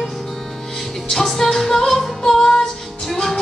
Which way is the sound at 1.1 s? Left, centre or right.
Centre.